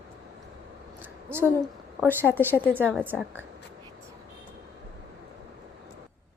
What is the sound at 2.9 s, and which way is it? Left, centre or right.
Speech, centre.